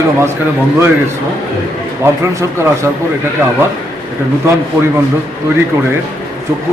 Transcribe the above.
মাঝখানে বন্ধ হয়ে গেছিলো। বামফ্রন্ট সরকার আসার পর এটাকে আবার একটা নূতন পরিমণ্ডল তৈরি করে চক্ষু।